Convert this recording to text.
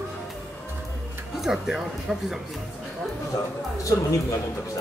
ピザってあるんですか？ピザもそうですか？ピザ、それも肉が乗ったピザ。